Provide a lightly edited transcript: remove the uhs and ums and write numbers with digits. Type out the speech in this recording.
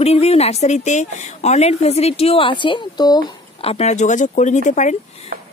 Green view নার্সারিতে online ফেসিলিটিও আছে, তো আপনারা যোগাযোগ করে নিতে পারেন।